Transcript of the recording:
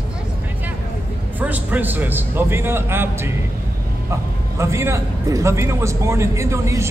First Princess Lavina Abdi. Lavina was born in Indonesia.